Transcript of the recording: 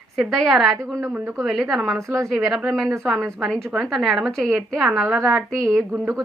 సిద్ధయ్య రాతిగుండు ముందుకు వెళ్లి తన మనసులో శ్రీ వీరబ్రహ్మేంద్ర స్వామిని స్మరించుకొని తన ఎడమ చెయ్యి ఎత్తి ఆ నల్లరాతి గుండుకు.